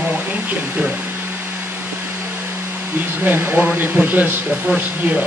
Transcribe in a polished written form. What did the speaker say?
More ancient terms. These men already possessed the first year.